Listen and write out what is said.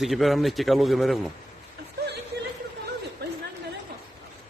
Εκεί πέρα μην έχει και καλώδιο με ρεύμα. Αυτό έχει ελεύθερο καλώδιο, παίζει να είναι με ρεύμα.